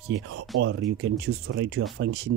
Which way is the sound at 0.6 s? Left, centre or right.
Right.